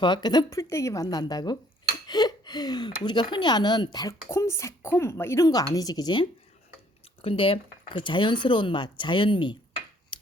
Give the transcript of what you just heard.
좋았거든. 풀떼기 맛 난다고. 우리가 흔히 아는 달콤 새콤 막 이런 거 아니지, 그지? 근데 그 자연스러운 맛, 자연미.